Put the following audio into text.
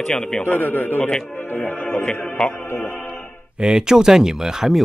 这样的变化。对对对，都一样，都一样。 OK，好。都一样。就在你们还没有。